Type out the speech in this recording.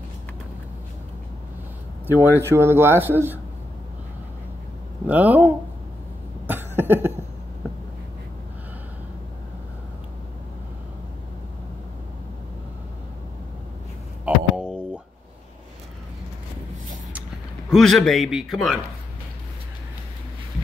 Do you want to chew on the glasses? No? Oh. Who's a baby? Come on.